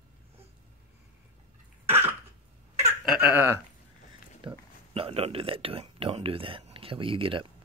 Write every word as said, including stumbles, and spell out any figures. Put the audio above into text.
Uh, uh, uh. Don't, no, don't do that to him. Don't do that. Kelby, you get up.